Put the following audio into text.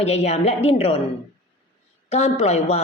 ยายามและดิ้นรน การปล่อยวาง